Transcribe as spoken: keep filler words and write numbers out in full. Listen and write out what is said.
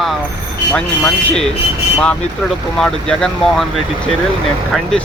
మనిషి మా మిత్రుడు కుమారుడు జగన్మోహన్ రెడ్డి చర్యలు నేను ఖండిస్తున్నాను.